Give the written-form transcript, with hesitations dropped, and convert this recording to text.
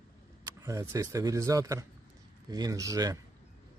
Цей стабілізатор, він вже.